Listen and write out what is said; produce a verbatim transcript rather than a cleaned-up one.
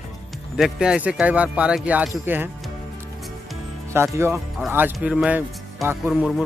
देखते हैं, ऐसे कई बार पार्क आ चुके हैं साथियों, और आज फिर मैं पाकुड़ मुरमुर।